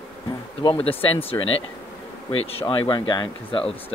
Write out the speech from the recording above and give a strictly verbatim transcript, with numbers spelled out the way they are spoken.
The one with the sensor in it, which I won't get out because that'll just